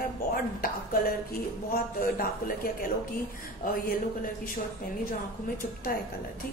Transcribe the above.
बहुत dark colour की, या कह लो कि येलो कलर की शर्ट पहननी जो आंखों में चुभता है कलर, ठीक।